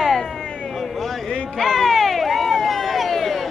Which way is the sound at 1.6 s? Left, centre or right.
Centre.